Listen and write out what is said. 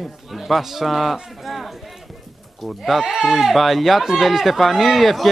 Η μπάσα κοντά του, η μπαλιά του Δελιστεφανή, η ευκαιρία.